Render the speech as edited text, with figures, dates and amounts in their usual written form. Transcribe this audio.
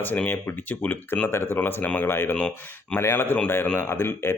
സിനിമയെ പിടിച്ചു കുലുക്കുന്ന തരത്തിലുള്ള സിനിമകളായിരുന്നു മലയാളത്തിലുണ്ടായിരുന്നത്. അതിൽ.